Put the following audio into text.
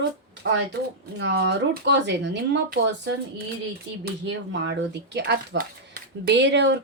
ಆಯಿತು, root cause ಏನು ನಿಮ್ಮ ಪರ್ಸನ್ ಈ ರೀತಿ ಬಿಹೇವ್ ಮಾಡೋದಕ್ಕೆ ಅಥವಾ ಬೇರೆಯವ್ರ?